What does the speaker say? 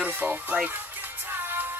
Beautiful. Like,